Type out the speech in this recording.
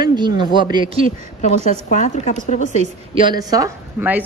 Moranguinho. Vou abrir aqui pra mostrar as quatro capas pra vocês. E olha só, mais